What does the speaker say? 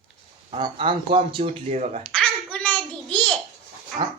अंको आमची उठली आहे बघा. अंकू नाही, दीदी.